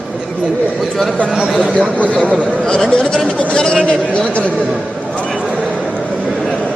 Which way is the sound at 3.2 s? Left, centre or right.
Left.